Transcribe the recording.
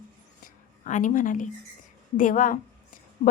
आणि म्हणाले, देवा.